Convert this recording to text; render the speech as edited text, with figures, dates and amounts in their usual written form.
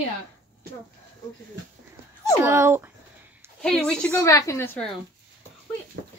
Yeah. No. So, Katie, we should go back in this room. Wait.